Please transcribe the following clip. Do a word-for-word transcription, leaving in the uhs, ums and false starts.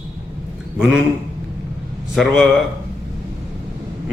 म्हणून सर्व.